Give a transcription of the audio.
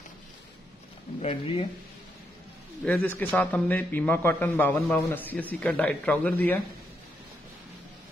Embroidery है। वैसे इसके साथ हमने पीमा कॉटन 52 52 80 80 का डाइट ट्राउजर दिया है।